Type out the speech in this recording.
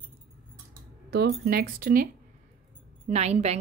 तो नेक्स्ट ने 9 बैंगल।